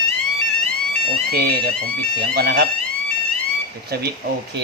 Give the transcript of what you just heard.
โอเค เดี๋ยวผมปิดเสียงก่อนนะครับ ปิดสวิตช์โอเค